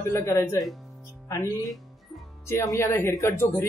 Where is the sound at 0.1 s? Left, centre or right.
Left.